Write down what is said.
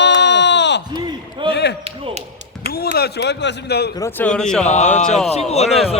예. 누구보다 좋아할 것 같습니다. 그렇죠, 그렇죠, 그렇죠. 친구가 넣었어요.